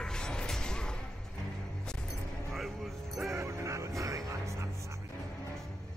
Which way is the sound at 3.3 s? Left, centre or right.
Right.